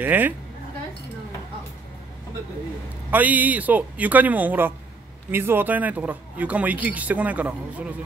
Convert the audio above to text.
あ、いいいい、そう、床にもほら水を与えないと、ほら床も生き生きしてこないから。それそれ。